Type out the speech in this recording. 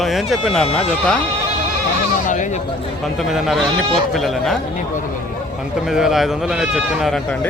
ఏం చెప్పినారన్నా జత? 19.5. అన్ని పోతు పిల్లలేనా? 19,500 అనేది చెప్పినారంట అండి.